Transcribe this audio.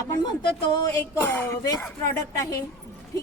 आपण म्हणतो तो एक वेस्ट प्रॉडक्ट आहे. ठीक.